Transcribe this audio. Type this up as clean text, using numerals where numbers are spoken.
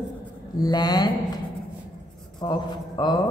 Length of a